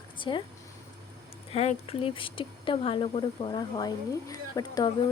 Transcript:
লাগছে। হ্যাঁ, একটু লিপস্টিকটা ভালো করে পরা হয়নি, বাট তবেও।